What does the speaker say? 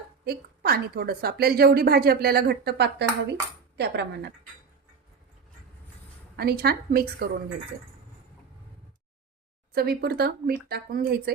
एक पाणी थोडंसं, आपल्याला जेवढी भाजी आपल्याला घट्ट पातळ हवी त्या प्रमाणात, आणि छान मिक्स करून घ्यायचं. चवीपुरतं मीठ टाकून घ्यायचं.